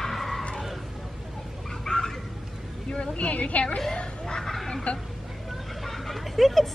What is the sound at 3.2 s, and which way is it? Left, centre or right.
Speech, left.